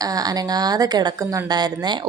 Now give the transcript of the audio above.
അനങ്ങാതെ കിടക്കുന്നുണ്ടായിരുന്നേ.